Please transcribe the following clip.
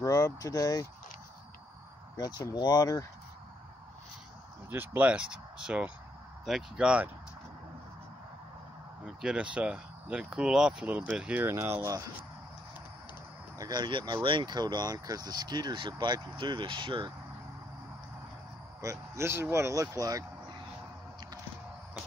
Grub today. Got some water. I'm just blessed. So thank you, God. I'll get us let it cool off a little bit here, and I got to get my raincoat on because the skeeters are biting through this shirt. But this is what it looked like. I